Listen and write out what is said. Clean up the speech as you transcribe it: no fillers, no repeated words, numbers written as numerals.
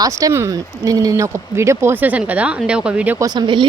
Last time నేను ఒక video post చేశాను కదా, అంటే ఒక వీడియో కోసం వెళ్ళి.